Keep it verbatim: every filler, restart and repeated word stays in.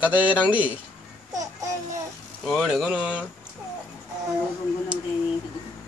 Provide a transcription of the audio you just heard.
Kate nang ndi? Oh, nek kono. Gunung.